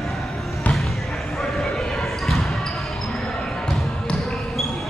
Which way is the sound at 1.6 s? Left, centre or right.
Centre.